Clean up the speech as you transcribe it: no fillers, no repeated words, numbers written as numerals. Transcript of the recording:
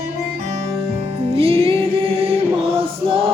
Yiğidim aslan.